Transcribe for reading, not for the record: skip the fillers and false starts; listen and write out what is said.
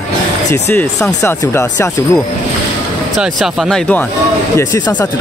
只是上下九的下九路，在下方那一段也是上下九。